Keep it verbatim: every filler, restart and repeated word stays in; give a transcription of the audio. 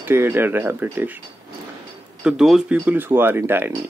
Aid and rehabilitation to those people who are in dire need.